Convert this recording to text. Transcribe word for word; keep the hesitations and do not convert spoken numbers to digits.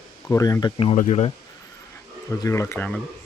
Korean ടെക്നോളജിയുടെ ഫ്രിഡ്ജുകളൊക്കെയാണ്.